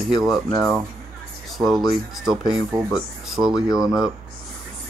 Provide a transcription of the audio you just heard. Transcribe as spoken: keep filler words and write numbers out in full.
Heal up now, slowly, still painful, but slowly healing up.